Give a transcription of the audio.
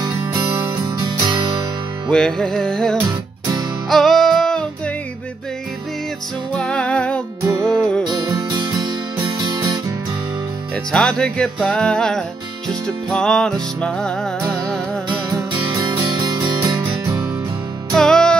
Well, oh, baby, baby, it's a wild world. It's hard to get by just upon a smile. Oh.